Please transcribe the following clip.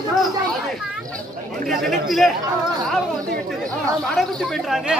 இன்றைய தினத்திலே சாபம் வந்து விட்டது. படகுட்டி பெற்றாங்க.